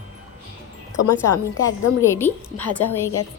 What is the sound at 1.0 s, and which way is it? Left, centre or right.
Speech, left.